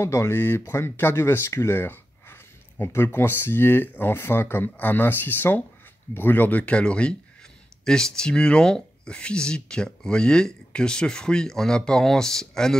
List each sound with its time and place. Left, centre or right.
0.0 s speech: left; by 12.7 s centre